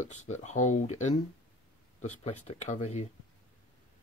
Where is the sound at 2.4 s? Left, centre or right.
Left.